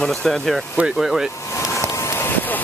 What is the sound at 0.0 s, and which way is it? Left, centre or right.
Speech, centre.